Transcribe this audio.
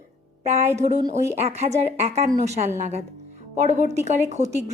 প্রায় ধরুন ওই 1051 সাল নাগাদ। পরবর্তীকালে ক্ষতিগ্রস্ত।